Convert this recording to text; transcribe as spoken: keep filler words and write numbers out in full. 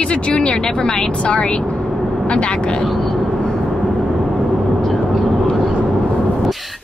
She's a junior, never mind, sorry. I'm that good.